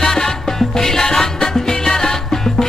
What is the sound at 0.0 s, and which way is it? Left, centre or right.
Music, centre.